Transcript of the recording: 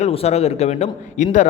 உஷாராக இருக்க வேண்டும். இந்த.